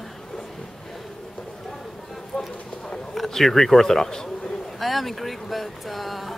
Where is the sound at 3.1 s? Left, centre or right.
Centre.